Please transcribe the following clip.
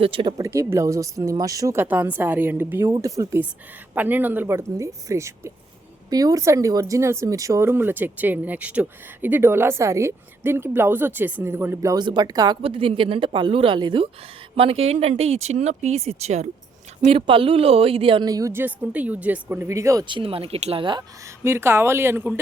వచ్చేటప్పటికి బ్లౌజ్ వస్తుంది. మష్రూ కతాన్ శారీ అండి, బ్యూటిఫుల్ పీస్. 1200 పడుతుంది, free shipping. Pures అండి, ఒరిజినల్స్. మీరు షోరూంలో చెక్ చేయండి. నెక్స్ట్ ఇది డోలా శారీ. దీనికి బ్లౌజ్ వచ్చేసింది. ఇదిగోండి బ్లౌజ్. బట్ కాకపోతే దీనికి ఏంటంటే పళ్ళు రాలేదు. మనకేంటంటే ఈ చిన్న పీస్ ఇచ్చారు. మీరు పళ్ళులో ఇది ఏమన్నా యూజ్ చేసుకుంటే యూజ్ చేసుకోండి. విడిగా వచ్చింది మనకి ఇట్లాగా. మీరు కావాలి అనుకుంటే.